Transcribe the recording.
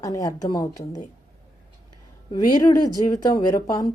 అని అర్థమవుతుంది. వీరుడి జీవితం.